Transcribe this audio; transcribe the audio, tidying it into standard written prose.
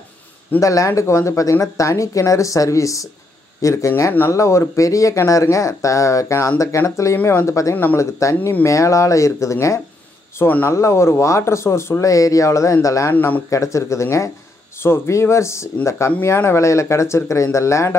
இந்த லேண்டுக்கு வந்து பார்த்திங்கன்னா தனி கிணறு சர்வீஸ் இருக்குங்க. நல்ல ஒரு பெரிய கிணறுங்க. அந்த கிணத்துலையுமே வந்து பார்த்திங்கன்னா நம்மளுக்கு தண்ணி மேலால் இருக்குதுங்க. ஸோ நல்ல ஒரு வாட்டர் சோர்ஸ் உள்ள ஏரியாவில் தான் இந்த லேண்ட் நமக்கு கிடச்சிருக்குதுங்க. ஸோ வீவர்ஸ், இந்த கம்மியான விலையில் கிடச்சிருக்கிற இந்த லேண்டை